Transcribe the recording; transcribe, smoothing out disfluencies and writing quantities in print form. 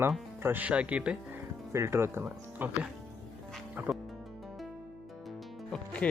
Fresh ആക്കിയിട്ട് filter വെക്കുന്നത്. Okay, അപ്പോൾ ഓക്കെ.